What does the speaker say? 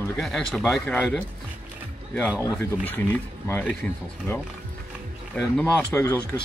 Extra bijkruiden. Ja, een ander vindt dat misschien niet, maar ik vind dat wel. Normaal gesproken, zoals ik